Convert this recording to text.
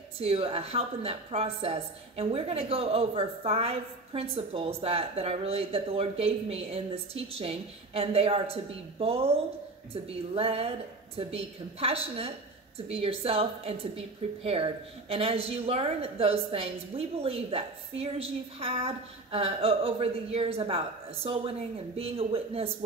to help in that process. And we're going to go over 5 principles that the Lord gave me in this teaching. And they are to be bold, to be led, to be compassionate, to be yourself, and to be prepared. And as you learn those things, we believe that fears you've had over the years about soul winning and being a witness